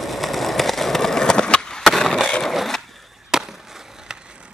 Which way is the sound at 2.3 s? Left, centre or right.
Centre.